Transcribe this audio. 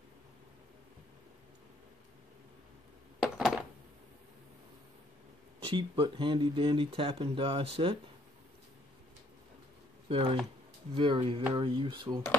Cheap but handy dandy tap and die set. Very, very, very useful.